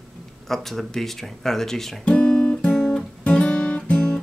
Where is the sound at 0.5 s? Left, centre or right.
Centre.